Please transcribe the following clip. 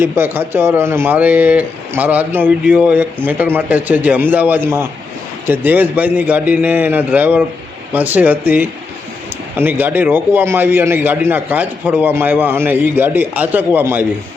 દિલીપભાઈ ખાચર અને મારો આજનો વિડીયો એક મેટર માટે છે, જે અમદાવાદમાં જે દેવેશભાઈની ગાડીને એના ડ્રાઈવર પાસે હતી અને ગાડી રોકવામાં આવી અને ગાડીના કાચ ફોડવામાં આવ્યા અને એ ગાડી આંચકવામાં આવી.